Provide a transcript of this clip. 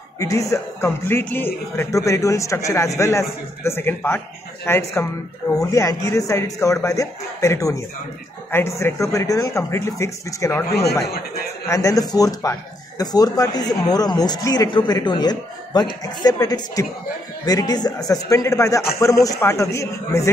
It is completely retroperitoneal structure as well as the second part, and it's only anterior side it's covered by the peritoneum, and it is retroperitoneal, completely fixed, which cannot be mobile. And then the fourth part. The fourth part is mostly retroperitoneal, but except at its tip, where it is suspended by the uppermost part of the mesentery.